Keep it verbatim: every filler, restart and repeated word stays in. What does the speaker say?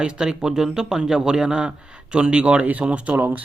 বাইশ তারিখ পর্যন্ত পাঞ্জাব, হরিয়ানা, চণ্ডীগড় এই সমস্ত অংশে।